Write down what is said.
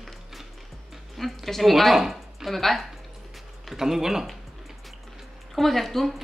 Que se me cae. Se me cae. Está muy bueno. ¿Cómo dices tú?